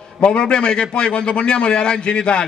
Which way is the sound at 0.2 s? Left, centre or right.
Centre.